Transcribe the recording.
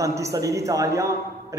Tanti stadi d'Italia.